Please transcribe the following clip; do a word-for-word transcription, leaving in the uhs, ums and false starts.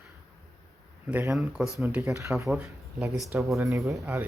দেখেন কসমেটিক আর কাপড় লাগেজটা পরে নিবে। আর।